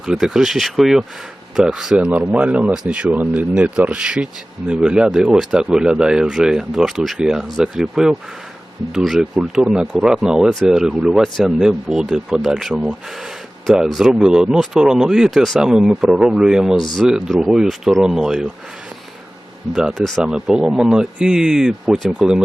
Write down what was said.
Закрити кришечкою. Так, все нормально, у нас нічого не торчить, не виглядає. Ось так виглядає, вже два штучки я закріпив. Дуже культурно, акуратно, але це регулюватися не буде в подальшому. Так, зробили одну сторону, і те саме ми пророблюємо з другою стороною. Да, те саме поломано. І потім, коли ми